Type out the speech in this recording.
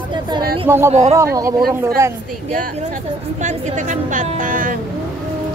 Mau ngeborong duren. 3, 1, 4, kita kan empatan.